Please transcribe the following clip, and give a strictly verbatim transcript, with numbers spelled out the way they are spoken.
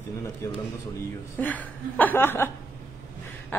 Tienen aquí hablando solillos.